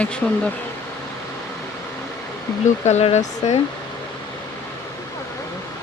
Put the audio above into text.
অনেক সুন্দর blue colour আছে।